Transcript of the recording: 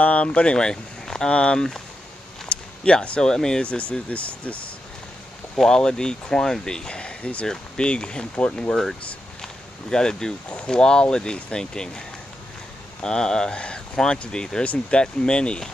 But anyway, yeah, so I mean, it's this quality, quantity. These are big, important words. We got to do quality thinking. Quantity, there isn't that many.